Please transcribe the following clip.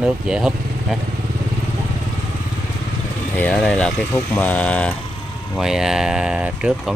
Nước dễ húp ha. Thì ở đây là cái khúc mà ngoài trước cổng.